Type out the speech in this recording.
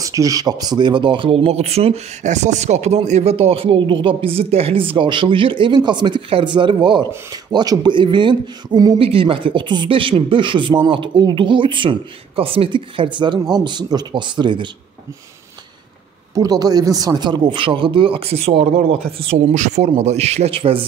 Giriş qapısıdır evə daxil olmaq üçün. Əsas qapıdan evə daxil olduqda bizi dəhliz qarşılayır. Evin kosmetik xərcləri var. Lakin bu evin ümumi qiyməti 35.500 manat olduğu üçün kosmetik xərclərin hamısını örtbasdır edir. Burada da evin sanitar qovşağıdır. Aksesuarlarla təchiz olunmuş formada işlək vəziyyətdə.